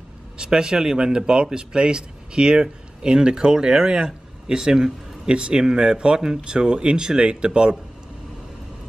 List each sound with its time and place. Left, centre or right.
0.4 s a man's voice: centre